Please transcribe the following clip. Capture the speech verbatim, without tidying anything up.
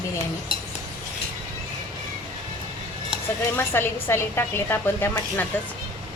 बिर्याणी. सगळे मसाले बिसाले टाकलेत आपण त्या मटणातच.